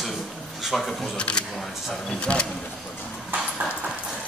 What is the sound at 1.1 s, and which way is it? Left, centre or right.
Speech, left.